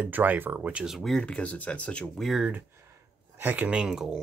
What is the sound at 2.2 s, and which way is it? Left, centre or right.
Speech, centre.